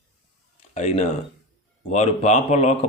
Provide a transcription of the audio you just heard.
అయినా వారు పాపలోక.